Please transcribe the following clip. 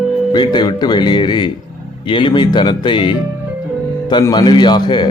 வீட்டை விட்டு வெளியேறி எளிமைத்தனத்தை தன் மனைவியாக